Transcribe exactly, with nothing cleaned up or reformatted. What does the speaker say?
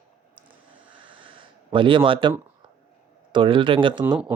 വലിയ മാറ്റം തൊഴിൽ രംഗത്തുനിന്നും.